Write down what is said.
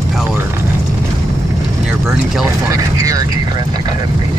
Power near Vernon, California. 6 GRG for N670.